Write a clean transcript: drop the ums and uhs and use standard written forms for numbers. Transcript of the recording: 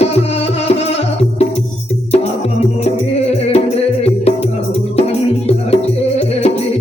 పాపము వీడి ప్రభు చెంత చేరి.